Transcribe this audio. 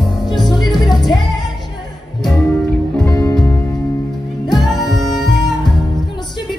Just a little bit of tension. No, it's gonna see me.